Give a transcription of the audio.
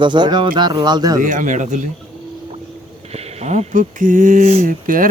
আছে। ওটা দাঁড় লাল দেখা। আমি এটা তুলি। আপকে।